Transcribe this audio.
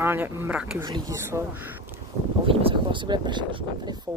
Mraky už lidi jsou. A uvidíme, za chvíli asi bude pršet, trošku tady.